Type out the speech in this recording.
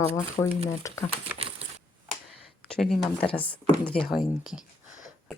Choineczka. Czyli mam teraz dwie choinki.